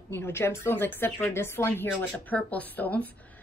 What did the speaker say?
you know, gemstones, except for this one here with the purple stones.